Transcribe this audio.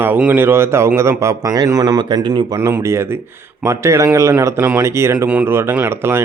அவங்க நிர்வாகத்தை அவங்க தான் பார்ப்பாங்க. இனிமேல் நம்ம கண்டினியூ பண்ண முடியாது. மற்ற இடங்களில் நடத்தின மணிக்கு 2-3 வருடங்கள் நடத்தலாம்.